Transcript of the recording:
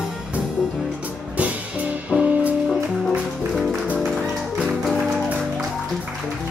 (no speech)